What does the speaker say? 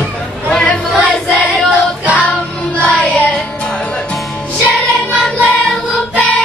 Vleze do tramvaje, žere mandle lupe.